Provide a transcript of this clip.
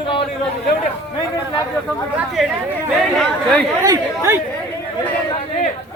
కావాలి ఈరోజు. లేకుంటే మెయిన్ రోడ్ black చేస్తాం.